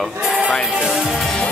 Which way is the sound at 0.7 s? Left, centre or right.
Centre.